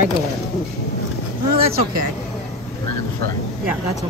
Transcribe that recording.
Regular. Well, that's okay. Regular fry. Yeah, that's okay.